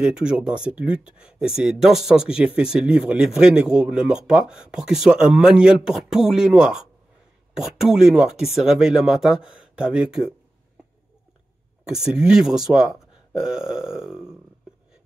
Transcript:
Toujours dans cette lutte. Et c'est dans ce sens que j'ai fait ce livre, Les vrais négros ne meurent pas, pour qu'il soit un manuel pour tous les Noirs. Pour tous les Noirs qui se réveillent le matin, t'avais que ce livre soit.